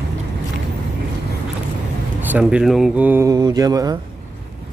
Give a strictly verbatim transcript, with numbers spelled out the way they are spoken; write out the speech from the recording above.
Sambil nunggu jamaah.